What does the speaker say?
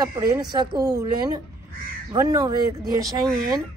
کپڑے ہن، سکول ہن، ونو ویک دیاں شئیں ہن۔